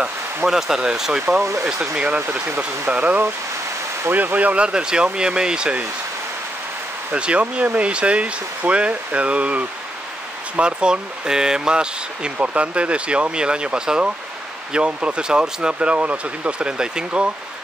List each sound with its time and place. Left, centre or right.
0.5 s speech: centre
1.6 s speech: right
2.4 s speech: right
2.9 s speech: right
7.2 s speech: right